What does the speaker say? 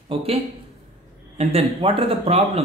Okay, and then what are the problems?